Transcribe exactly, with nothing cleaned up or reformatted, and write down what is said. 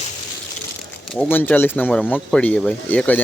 ઓગણચાલીસ નંબર મગફળી છે ભાઈ, એક હજાર.